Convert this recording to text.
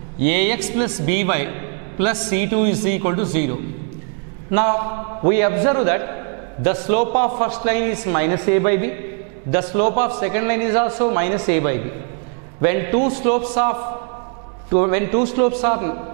Ax plus by plus c2 is equal to 0. Now we observe that the slope of first line is minus a by b, the slope of second line is also minus a by b. When two slopes are